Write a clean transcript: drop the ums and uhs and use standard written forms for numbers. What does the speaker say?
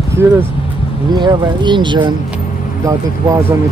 Here is, we have an engine that it was on.